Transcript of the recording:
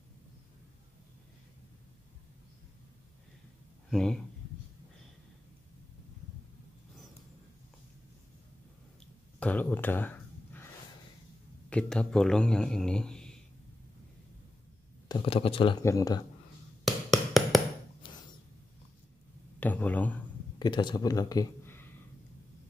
Ini kalau udah, kita bolong yang ini, kita ketok aja lah biar mudah. Udah bolong, kita cabut lagi.